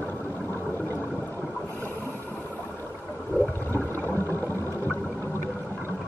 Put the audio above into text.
(no speech)